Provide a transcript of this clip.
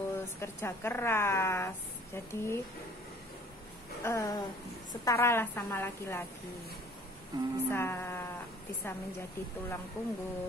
Kerja keras. Jadi setaralah sama laki-laki. Bisa menjadi tulang punggung.